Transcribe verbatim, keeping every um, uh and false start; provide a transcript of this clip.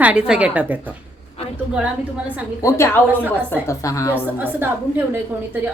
साडीचा गेटअप येतो. आणि तो गळा मी तुम्हाला सांगितलं तो ओके, आवळून बसतो थोडासा असा आहे तसा, हा, आवळून की असं असं दाबून ठेवलंय कोणीतरी.